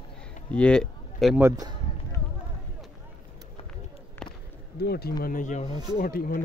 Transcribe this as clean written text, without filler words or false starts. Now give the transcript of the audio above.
ये अहमद। दो टीमां ने आना, चौं टीमां।